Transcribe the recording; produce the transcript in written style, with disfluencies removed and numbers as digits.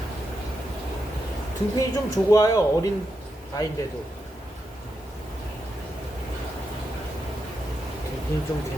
등핀이 좀 좋아요. 어린 아이인데도. 등핀이 좀.